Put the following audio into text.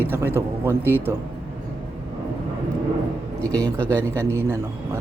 Kita ko ito, kukunti ito. Hindi kayong kagaya kanina, no?